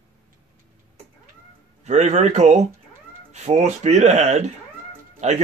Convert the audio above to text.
Very, very cool. Full speed ahead. I